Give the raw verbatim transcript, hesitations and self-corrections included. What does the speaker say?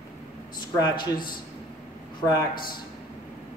Scratches, cracks,